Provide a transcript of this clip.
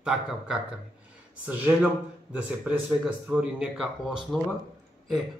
Takav kakav je. Sa željom da se pre svega stvori neka osnova.